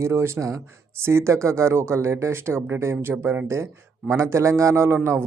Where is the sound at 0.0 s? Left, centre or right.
Right.